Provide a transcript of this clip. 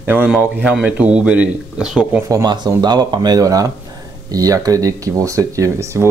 É um animal que realmente o úbere, a sua conformação dava para melhorar. E acredito que você teve, se